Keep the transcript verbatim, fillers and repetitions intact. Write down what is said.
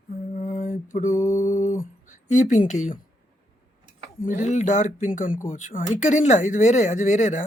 ఆ, ఇప్పుడు ఈ పింక్ వెయ్యు. Middle dark pink అనుకోవచ్చు. ఆ, ఇక్కడ ఇంట్లో ఇది వేరే, అది వేరేరా.